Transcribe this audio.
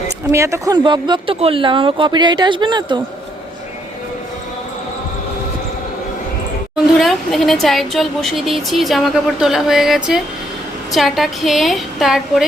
আমি এতক্ষণ বক বক তো করলাম, আমার কপিরাইট আসবে না তো? বন্ধুরা, এখানে চায়ের জল বসিয়ে দিয়েছি, জামা কাপড় তোলা হয়ে গেছে। চাটা খেয়ে তারপরে।